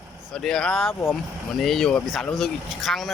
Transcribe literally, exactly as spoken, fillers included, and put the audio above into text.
สวัสดีครับผม วันนี้อยู่กับอีสานรู้สึกอีกครั้งนะ